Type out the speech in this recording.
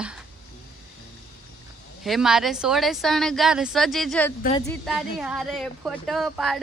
હે મારે સોળે શણગાર સજી ધજી તારી હારે ફોટો પાડ.